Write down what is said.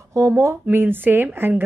Homo means same and